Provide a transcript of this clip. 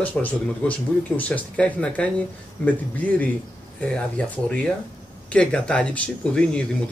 Φορές στο Δημοτικό Συμβούλιο και ουσιαστικά έχει να κάνει με την πλήρη αδιαφορία και εγκατάλειψη που δίνει η Δημοτική.